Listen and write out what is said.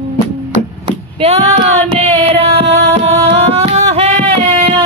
प्यार मेरा है।